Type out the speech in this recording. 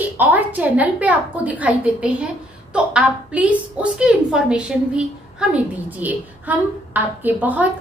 और चैनल पे आपको दिखाई देते हैं तो आप प्लीज उसकी इंफॉर्मेशन भी हमें दीजिए। हम आपके बहुत